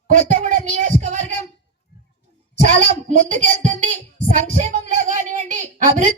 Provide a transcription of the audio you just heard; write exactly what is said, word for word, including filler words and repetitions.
కొత్తగూడెం నియోజకవర్గం చాలా ముందుకెళ్తుంది. సంక్షేమంలో కానివ్వండి, అభివృద్ధి.